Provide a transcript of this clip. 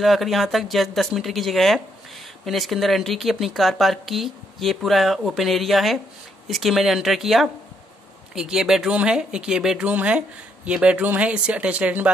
लगाकर यहाँ तक 10 मीटर की जगह है। मैंने इसके अंदर एंट्री की, अपनी कार पार्क की। ये पूरा ओपन एरिया है, इसकी मैंने एंटर किया। एक ये बेडरूम है, एक ये बेडरूम है, ये बेडरूम है, इससे अटैच लेटरिन।